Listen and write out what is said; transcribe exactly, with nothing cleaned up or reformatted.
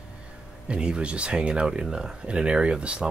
And he was just hanging out in a, in an area of the slum.